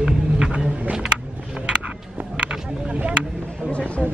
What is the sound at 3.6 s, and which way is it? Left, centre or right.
Speech, left.